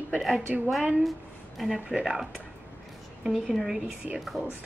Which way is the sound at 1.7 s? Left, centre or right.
Centre.